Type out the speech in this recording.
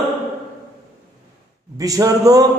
বিসর্গ।